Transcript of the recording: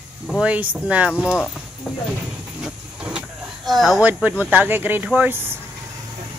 Boys na mo. Hawad pod mo tagay Red Horse.